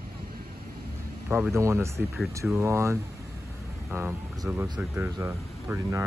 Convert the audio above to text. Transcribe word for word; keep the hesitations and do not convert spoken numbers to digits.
Probably don't want to sleep here too long, um, because it looks like there's a pretty gnarly.